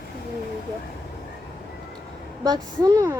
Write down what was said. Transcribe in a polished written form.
Baksana.